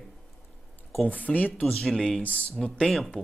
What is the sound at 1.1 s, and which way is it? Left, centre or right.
Speech, left.